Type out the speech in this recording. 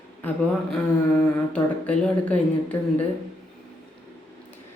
അപ്പോൾ തുടക്കലും അവിടെ കഴിഞ്ഞിട്ടുണ്ട്.